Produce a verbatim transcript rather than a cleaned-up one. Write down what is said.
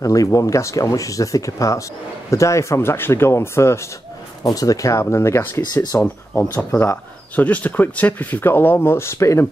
and leave one gasket on, which is the thicker parts. The diaphragms actually go on first onto the carb, and then the gasket sits on on top of that. So just a quick tip, if you've got a lawnmower spitting and